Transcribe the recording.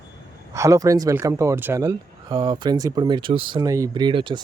Hello friends, welcome to our channel. Friends, ఇప్పుడు మీరు చూస్తున్న ఈ బ్రీడ్ వచ్చేసి.